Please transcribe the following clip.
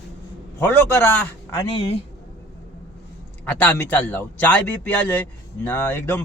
Follow करा. आणि आता आम्ही चाललो, चाय बी पियालय ना एकदम.